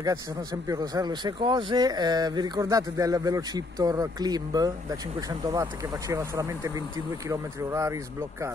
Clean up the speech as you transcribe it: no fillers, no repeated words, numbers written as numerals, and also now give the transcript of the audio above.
Ragazzi, sono sempre Rosario le sue cose. Vi ricordate del Velociptor Climb da 500 watt che faceva solamente 22 km orari sbloccato?